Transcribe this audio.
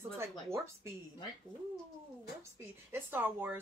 Looks like Warp Speed. Right? Ooh, Warp Speed. It's Star Wars.